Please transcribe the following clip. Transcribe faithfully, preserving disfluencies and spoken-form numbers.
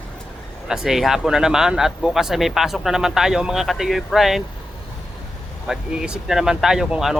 Kasi hapon na naman at bukas ay may pasok na naman tayo, mga katiyoy friend. Mag-iisip na naman tayo kung ano.